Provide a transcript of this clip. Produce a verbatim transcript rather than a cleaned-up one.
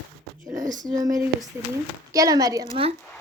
Şöyle size Ömer'i göstereyim. Gel Ömer yanıma.